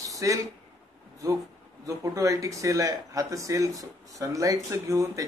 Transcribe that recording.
Cell जो photovoltaic cell आहे, हा तर सेल सनलाईटचं घेऊन.